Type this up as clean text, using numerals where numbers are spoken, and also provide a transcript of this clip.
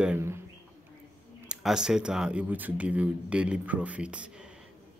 Assets are able to give you daily profit.